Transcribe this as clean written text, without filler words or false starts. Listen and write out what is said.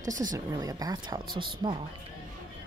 This isn't really a bath towel, it's so small.